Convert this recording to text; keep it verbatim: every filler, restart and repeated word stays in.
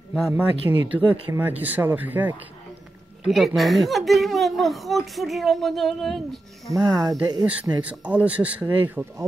Maar maak je niet druk, je maakt jezelf gek. Doe dat nou niet. Ik ga er met mijn godverdomme erin. Maar er is niks, alles is geregeld.